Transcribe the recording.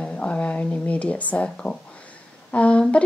our own immediate circle. But